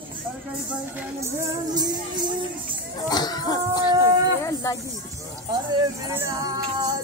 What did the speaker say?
अरे कई भाई। ए, लगी। अरे मेरा।